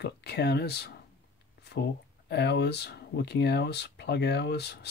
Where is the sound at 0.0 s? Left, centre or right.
Left.